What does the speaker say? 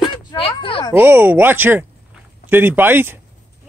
Good job. Oh, watch your... Did he bite?